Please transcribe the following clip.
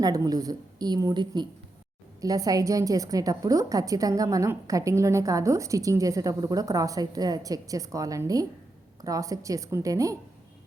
నడుము లూజు, ఈ మూడింటిని ఇలా సైడ్ జాయిన్ చేసుకునేటప్పుడు ఖచ్చితంగా మనం కటింగ్లోనే కాదు స్టిచ్చింగ్ చేసేటప్పుడు కూడా క్రాస్ అయితే చెక్ చేసుకోవాలండి. క్రాస్ చెక్ చేసుకుంటేనే.